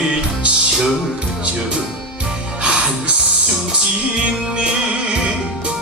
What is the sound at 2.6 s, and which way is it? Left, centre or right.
Music, right.